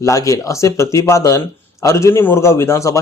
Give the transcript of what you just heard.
लागेल, असे प्रतिपादन अर्जुनी मोरगाव विधानसभा.